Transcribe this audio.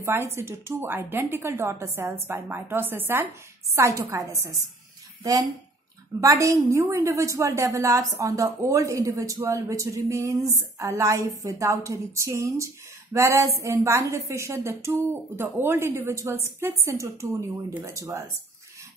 Divides into two identical daughter cells by mitosis and cytokinesis. Then budding, new individual develops on the old individual which remains alive without any change, whereas in binary fission the old individual splits into two new individuals.